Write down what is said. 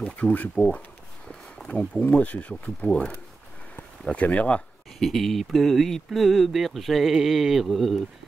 Surtout, c'est pas tant pour moi, c'est surtout pour la caméra. Il pleut, il pleut, bergère.